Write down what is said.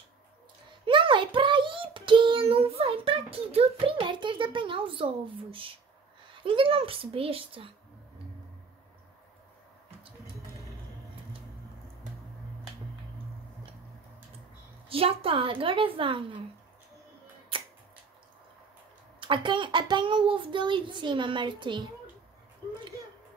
Não é para aí, pequeno. Vem para aqui. Tu primeiro tens de apanhar os ovos. Ainda não percebeste? Já está, agora venham. Apanha o ovo dali de cima, Martim.